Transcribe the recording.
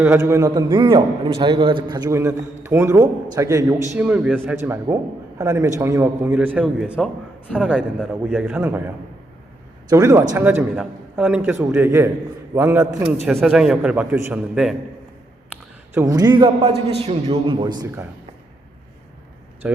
가지고 있는 어떤 능력 아니면 자기가 가지고 있는 돈으로 자기의 욕심을 위해서 살지 말고 하나님의 정의와 공의를 세우기 위해서 살아가야 된다라고 이야기를 하는 거예요. 자, 우리도 마찬가지입니다. 하나님께서 우리에게 왕 같은 제사장의 역할을 맡겨주셨는데, 자, 우리가 빠지기 쉬운 유혹은 뭐 있을까요? 자,